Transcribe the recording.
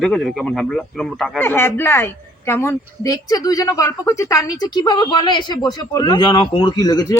দেখেছো কেমন হ্যাবলা, কিরকম টাকা। হ্যাবলাই কেমন দেখছে, দুজনে গল্প করছে, তার নিচে কিভাবে বলে এসে বসে পড়লো। তুমি জানো আমার কোমর কি লেগেছে?